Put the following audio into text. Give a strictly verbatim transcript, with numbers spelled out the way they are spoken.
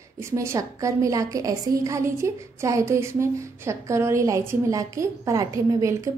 इसमें शक्कर मिला के ऐसे ही खा लीजिए, चाहे तो इसमें शक्कर और इलायची मिला के पराठे में बेल के।